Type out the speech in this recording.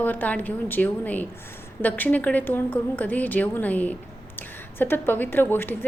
ताट घेऊन जेवू नये. दक्षिणेकडे तोंड करून कधीही जेवू नये. सतत पवित्र गोष्टींचे.